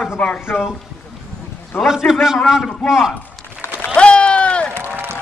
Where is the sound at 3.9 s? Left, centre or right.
Left.